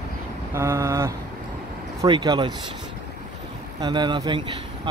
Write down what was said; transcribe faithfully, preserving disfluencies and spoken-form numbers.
Uh, three colours, and then I think.